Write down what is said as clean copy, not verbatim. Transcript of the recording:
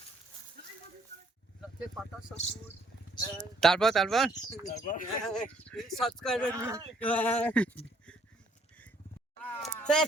গাছের পাতা সবুজ। তারপর তারপর সাবস্ক্রাইবার।